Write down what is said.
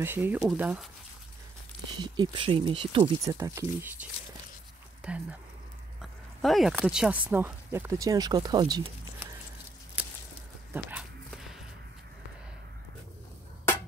Się jej uda i przyjmie się. Tu widzę taki liść. Ten. A jak to ciasno, jak to ciężko odchodzi. Dobra.